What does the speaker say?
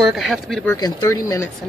Work. I have to be to work in 30 minutes.